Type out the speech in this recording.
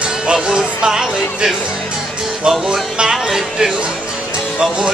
What would Molly do? What would Molly do? What would